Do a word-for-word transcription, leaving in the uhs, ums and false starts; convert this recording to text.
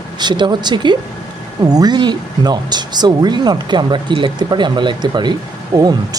সেটা হচ্ছে কি will not. So will নটকে আমরা কি লিখতে পারি? আমরা লিখতে পারি ওন্ট।